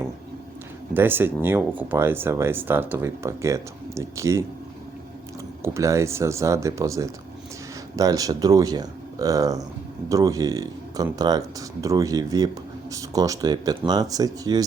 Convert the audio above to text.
10 днів окупається весь стартовий пакет, який купляється за депозит. Далі другий контракт, другий VIP коштує 15.